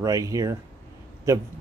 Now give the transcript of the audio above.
Right here. The